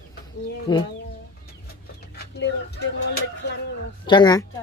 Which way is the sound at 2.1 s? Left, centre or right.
Left.